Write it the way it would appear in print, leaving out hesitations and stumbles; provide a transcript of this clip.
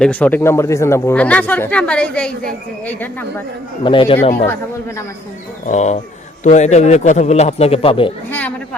এটা কি সঠিক নাম্বার দিয়েছেন না ভুল নাম্বার? না, সঠিক নাম্বার, এই যে এই যে এই যে এইটার নাম্বার। মানে এটার নাম্বার। কথা বলবেন আমার সঙ্গে। ও, তো এটা দিয়ে কথা বললে আপনাকে পাবে? হ্যাঁ, আমার।